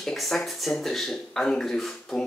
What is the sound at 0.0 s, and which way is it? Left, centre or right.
Speech, centre.